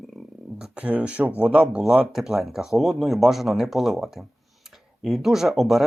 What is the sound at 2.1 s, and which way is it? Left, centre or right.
Speech, centre.